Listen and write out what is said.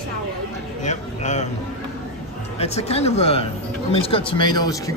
Yep. It's a kind of a, I mean, it's got tomatoes, cucumbers.